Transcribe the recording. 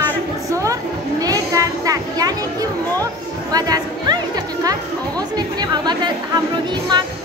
Баргузор мегардад, яъне ки мо баъд аз 5 дақиқа оғоз мекунем. Албатта, ҳамроҳии ман.